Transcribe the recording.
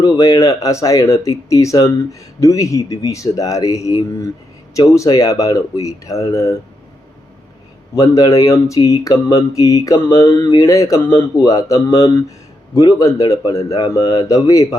વૈણ આસાયણ તિત્તિસમ દુવિહિ દુવિસદારેહિમ ચૌસયા બાણ ઉઈઠાણ. વંદણયમ ચી કમ્મમ કી કમ્મમ વિણય કમ્મમ પુઆ કમ્મમ ગુરુવંદણ પણ નામ દવે.